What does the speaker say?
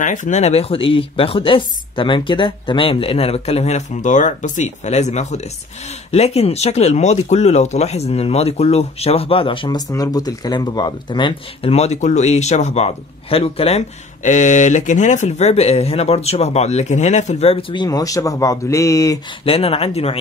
عارف ان أنا باخد إيه؟ باخد s، تمام كده؟ تمام، لأن أنا بتكلم هنا في مضارع بسيط فلازم اخد s. لكن شكل الماضي كله لو تلاحظ ان الماضي كله شبه بعضه، عشان بس نربط الكلام ببعضه، تمام؟ الماضي كله إيه؟ شبه بعضه. حلو الكلام. لكن هنا في ال verb هنا برضو شبه بعض، لكن هنا في ال verb to be ما هوش شبه بعضه. ليه؟ لأن أنا عندي نوعين.